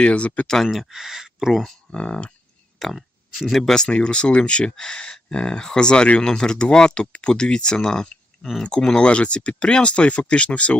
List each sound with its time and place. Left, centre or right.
0.0 s speech: left
0.4 s speech: centre
0.7 s speech: centre
1.9 s speech: left
2.7 s speech: centre
3.8 s speech: left